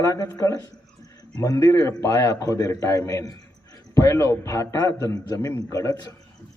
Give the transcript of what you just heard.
लागच कळस? मंदिरेर पाया खोदेर टाइमेन पहिलो भाटा जन जमीन गडच।